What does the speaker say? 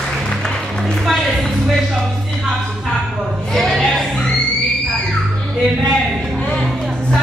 Despite the situation, we still have to thank God. Everything to give thanks. Amen.